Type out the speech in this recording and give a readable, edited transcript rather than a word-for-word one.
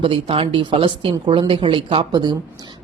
என்பதை தாண்டி பலஸ்தீன் குழந்தைகளை காப்பது.